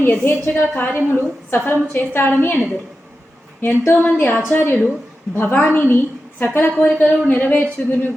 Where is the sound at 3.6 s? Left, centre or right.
Left.